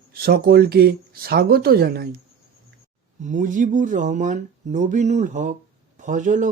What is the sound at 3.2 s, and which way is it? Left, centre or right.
Speech, right.